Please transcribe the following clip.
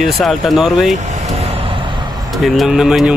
Dito sa Alta, Norway. Yan lang naman yung